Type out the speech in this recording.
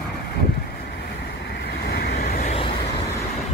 (no speech)